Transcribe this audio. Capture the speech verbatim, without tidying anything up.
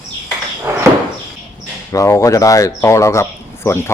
เราก็จะได้โต๊ะแล้วครับ ส่วน